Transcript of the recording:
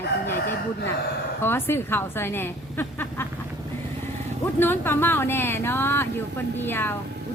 ผู้ใหญ่ใจบุญน่ะ ขอซื้อข้าวซอยแหน่ อุดหนุนป้าเมาแน่เนาะ อยู่คนเดียว อุ